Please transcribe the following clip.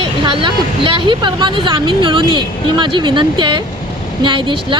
ह्याला कुठल्याही प्रमाणे जामीन मिळू नये ही माझी विनंती आहे न्यायाधीशला.